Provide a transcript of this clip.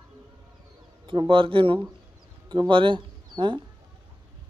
क्यों बाहर तीनों? क्यों बाहर हैं?